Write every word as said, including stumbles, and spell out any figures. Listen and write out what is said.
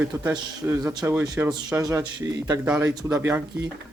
To też y, zaczęły się rozszerzać i tak dalej, cudawianki.